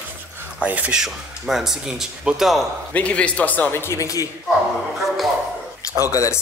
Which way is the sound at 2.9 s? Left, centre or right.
Centre.